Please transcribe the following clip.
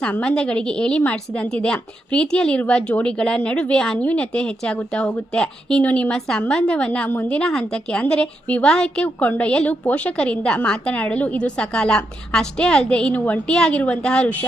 ಸಂಬಂಧಗಳಿಗೆ ಹೇಳಿ ಮಾಡಿಸಿದಂತಿದೆ. ಪ್ರೀತಿಯಲ್ಲಿರುವ ಜೋಡಿಗಳ ನಡುವೆ ಅನ್ಯೂನ್ಯತೆ ಹೆಚ್ಚಾಗುತ್ತಾ ಹೋಗುತ್ತೆ. ಇನ್ನು ನಿಮ್ಮ ಸಂಬಂಧವನ್ನು ಮುಂದಿನ ಹಂತಕ್ಕೆ ಅಂದರೆ ವಿವಾಹಕ್ಕೆ ಕೊಂಡೊಯ್ಯಲು ಪೋಷಕರಿಂದ ಮಾತನಾಡಲು ಇದು ಸಕಾಲ. ಅಷ್ಟೇ ಅಲ್ಲದೆ ಇನ್ನು ಒಂಟಿಯಾಗಿರುವಂತಹ.